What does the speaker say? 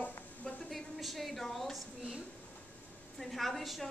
What the papier-mâché dolls mean and how they show.